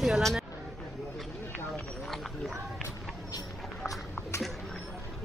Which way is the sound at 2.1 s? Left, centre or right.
Centre.